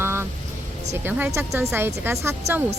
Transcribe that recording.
지금 활짝전 사이즈가 4.5.